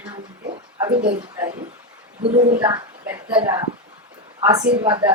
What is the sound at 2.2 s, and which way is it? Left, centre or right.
Speech, centre.